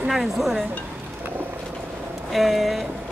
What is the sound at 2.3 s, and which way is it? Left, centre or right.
Speech, centre.